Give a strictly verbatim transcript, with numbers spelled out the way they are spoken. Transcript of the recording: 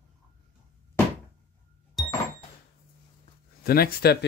The next step